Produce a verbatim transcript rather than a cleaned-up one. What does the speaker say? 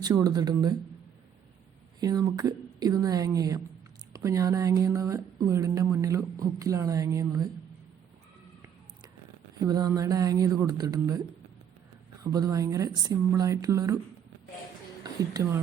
വെച്ച് കൊടുത്തിട്ടുണ്ട്. ഇനി നമുക്ക് ഇതൊന്ന് ഹാങ് ചെയ്യാം. അപ്പോൾ ഞാൻ ഹാങ് ചെയ്യുന്നത് വീടിന്റെ മുന്നിൽ ഹുക്കിലാണ് ഹാങ് ചെയ്യുന്നത്. ഇവിടെ നന്നായിട്ട് ഹാങ് ചെയ്ത് കൊടുത്തിട്ടുണ്ട്. അപ്പോൾ അത് ഭയങ്കര സിമ്പിളായിട്ടുള്ളൊരു ഐറ്റമാണ്.